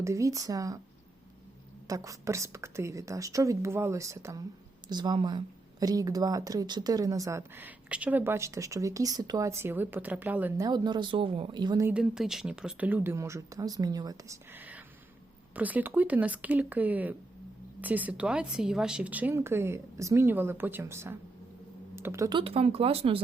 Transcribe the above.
Подивіться так в перспективі, да, що відбувалося там з вами рік, два, три, чотири назад. Якщо ви бачите, що в якійсь ситуації ви потрапляли неодноразово, і вони ідентичні, просто люди можуть, да, змінюватись. Прослідкуйте, наскільки ці ситуації, ваші вчинки змінювали потім все. Тобто тут вам класно.